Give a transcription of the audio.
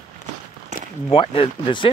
What the